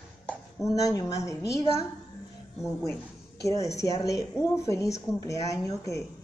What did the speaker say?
Un año más de vida, muy bueno. Quiero desearle un feliz cumpleaños, que